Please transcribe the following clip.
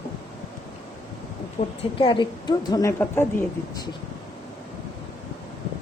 উপর থেকে আর একটু ধনে পাতা দিয়ে দিচ্ছি।